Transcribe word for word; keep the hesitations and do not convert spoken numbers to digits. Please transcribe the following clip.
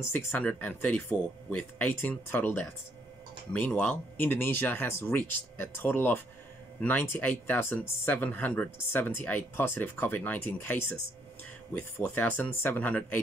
six hundred thirty-four with eighteen total deaths. Meanwhile, Indonesia has reached a total of ninety-eight thousand seven hundred seventy-eight positive COVID nineteen cases, with four thousand seven hundred eighty.